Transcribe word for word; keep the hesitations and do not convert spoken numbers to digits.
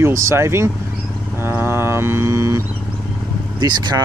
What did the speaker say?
Fuel saving. Um, this car.